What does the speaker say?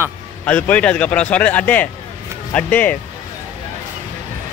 அது போயிட்டு அதுக்கப்புறம் சொல்கிற அட்டே அட்டே.